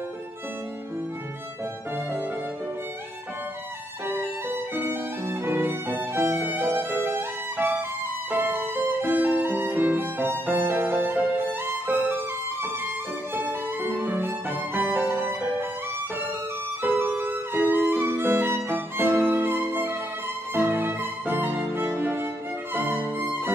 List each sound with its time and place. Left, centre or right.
4.1 s violin: right
11.9 s music: right
13.3 s music: right
16.8 s music: right